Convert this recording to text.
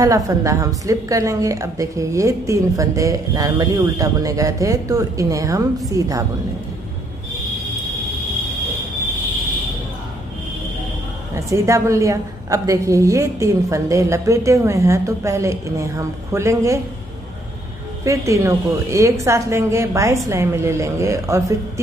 पहला फंदा हम स्लिप कर लेंगे। अब देखिए ये 3 फंदे नॉर्मली उल्टा बुने गए थे तो इन्हें हम सीधा बुन लेंगे। सीधा बुन लिया। अब देखिए ये 3 फंदे लपेटे हुए हैं तो पहले इन्हें हम खोलेंगे, फिर तीनों को एक साथ लेंगे, बाईं सिलाई में ले लेंगे और फिर।